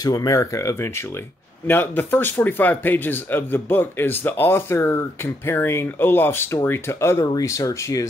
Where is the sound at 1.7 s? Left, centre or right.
Left.